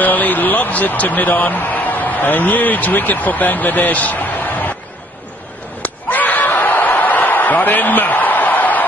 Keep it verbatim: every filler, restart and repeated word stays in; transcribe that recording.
Early, lobs it to mid-on. A huge wicket for Bangladesh. Got him.